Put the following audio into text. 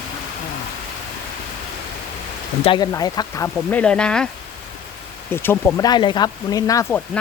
สนใจกันไหนทักถามผมได้เลยนะ ติดชมผมมาได้เลยครับวันนี้หน้าฝน